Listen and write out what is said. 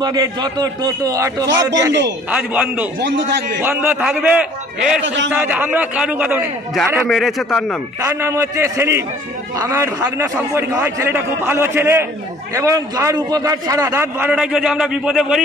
যত টোটো অটো আজ বন্ধ, বন্ধ থাকবে। এর আমরা কারু কথা নেই। যাকে মেরেছে তার নাম? তার নাম হচ্ছে সেলিম। আমার ভাগনা সম্পর্কে হয়, ছেলেটা খুব ভালো ছেলে এবং যার উপকার ছাড়া রাত 12টায় যদি আমরা বিপদে পড়ি।